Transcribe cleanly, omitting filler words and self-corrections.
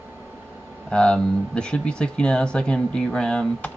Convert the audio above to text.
This should be 60 nanosecond DRAM.